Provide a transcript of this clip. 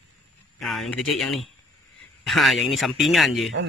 Ha, yang kita cari yang ni. Ha, yang ini sampingan je.